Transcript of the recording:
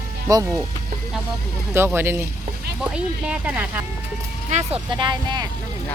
บ่บุ เราบ่บุ ตัวข่อยเดี๋ยวนี้ บ่ไอ้แม่จะหนาครับหน้าสดก็ได้แม่น่าเห็นไหม